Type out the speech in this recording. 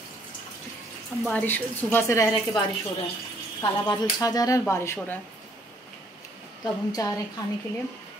अब बारिश सुबह से रह रह के बारिश हो रहा है, काला बादल छा जा रहा है और बारिश हो रहा है। तो अब हम चाह रहे हैं खाने के लिए।